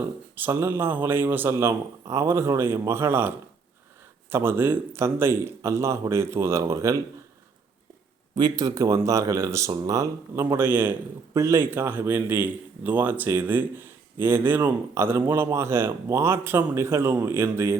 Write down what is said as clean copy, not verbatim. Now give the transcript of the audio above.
ஸல்லல்லாஹு அலைஹி வஸல்லம் அவர்களுடைய மகளார் தமது தந்தை அல்லாஹுடைய தூதர் அவர்கள் வீட்டிற்கு வந்தார்கள் என்று சொன்னால் நம்முடைய பிள்ளைக்காக வேண்டி துவா செய்து ஏதேனும் அதன் மூலமாக மாற்றம் நிகழும் என்று.